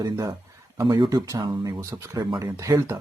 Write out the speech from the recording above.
ಅದರಿಂದ ನಮ್ಮ YouTube channel ನೀವು ಸಬ್ಸ್ಕ್ರೈಬ್ ಮಾಡಿ ಅಂತ ಹೇಳ್ತಾ.